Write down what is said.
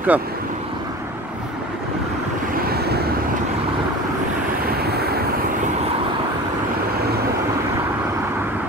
Up.